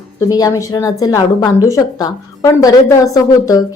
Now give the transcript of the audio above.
तुम्ही या मिश्रणाचे लाडू बांधू शकता, पण बरेचदा असं होतं.